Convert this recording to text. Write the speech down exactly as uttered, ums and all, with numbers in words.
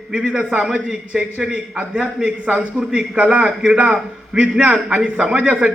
विविध सामाजिक, शैक्षणिक, आध्यात्मिक, सांस्कृतिक, कला, क्रीडा, विज्ञान आणि समाजासाठी.